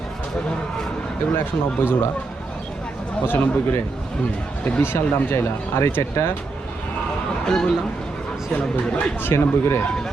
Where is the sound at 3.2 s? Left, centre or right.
Left.